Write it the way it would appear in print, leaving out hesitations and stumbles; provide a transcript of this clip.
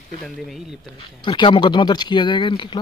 के धंधे में ही लिप्त रहते हैं। सर, क्या मुकदमा दर्ज किया जाएगा इनके खिलाफ?